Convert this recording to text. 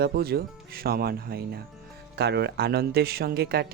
দুর্গাপুজো সমান হয় না, কারোর আনন্দের সঙ্গে কাটে।